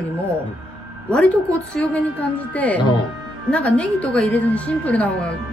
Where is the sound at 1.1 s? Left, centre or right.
Centre.